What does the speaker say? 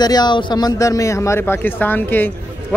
दरिया और समंदर में हमारे पाकिस्तान के।